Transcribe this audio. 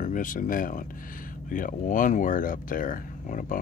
We're missing that one. We got one word up there. What a bummer.